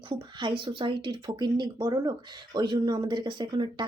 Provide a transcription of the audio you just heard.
খুব হাই সোসাইটির ফকিন্নিক বড়লোক, ওই জন্য আমাদের কাছে এখন আর টাকা।